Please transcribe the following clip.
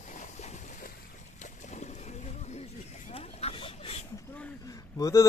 ভূতে।